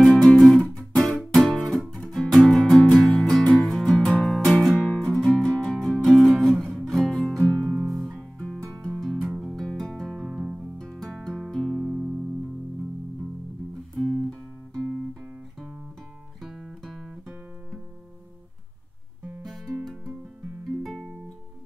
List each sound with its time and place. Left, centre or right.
0.1 s music: centre
0.4 s guitar: centre
1.9 s music: centre
3.9 s music: centre
4.3 s music: centre
7.7 s music: centre
8.1 s guitar: centre
8.9 s music: centre
10.8 s music: centre
11.9 s music: centre
13.9 s music: centre
16.3 s guitar: centre
19.4 s music: centre